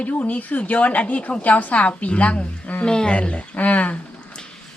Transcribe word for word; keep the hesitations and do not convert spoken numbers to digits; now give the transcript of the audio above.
อยู่นี่คือย้อนอดีตของเจ้าสาวปีหลังอ่า แม่ แม่นแหละ อ่า